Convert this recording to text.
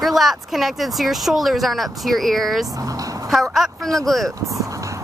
Your lats connected so your shoulders aren't up to your ears. Power up from the glutes.